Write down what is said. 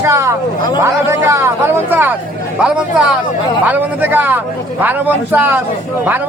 টাকা, 12 টাকা, 12 50, 12 50, 12 50 টাকা, 12 50, 12।